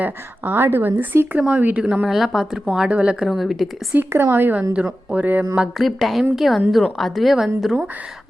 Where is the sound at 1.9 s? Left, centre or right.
Centre.